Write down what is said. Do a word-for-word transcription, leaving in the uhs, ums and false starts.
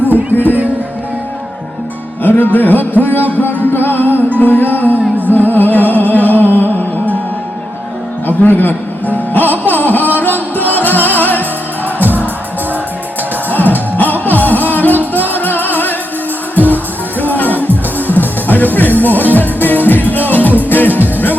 বুকে, আর দেহ থইয়া প্রাণটা লইয়া যা। আপনার গান। আমার অন্তরায়, আমার অন্তরায়, আরে প্রেম দিল বুকে। প্রেম।